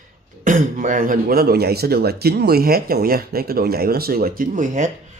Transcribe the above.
Màn hình của nó độ nhạy sẽ được là 90 Hz nha mọi người nha. Đấy, cái độ nhạy của nó sẽ được là 90 Hz.